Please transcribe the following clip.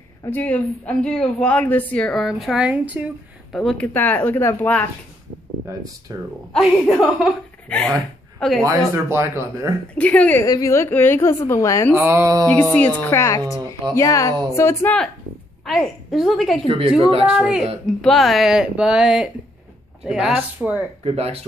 I'm doing a vlog this year, or I'm trying to, but look at that. Look at that black. That's terrible. I know. Why? Okay. Why is there black on there? Okay, if you look really close at the lens, you can see it's cracked. Yeah. So it's not. There's nothing I can do about it, but they asked for it. Good backstory.